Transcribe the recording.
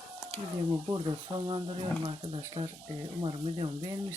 Videomu burada sonlandırıyorum arkadaşlar. Umarım videomu beğenmişsinizdir.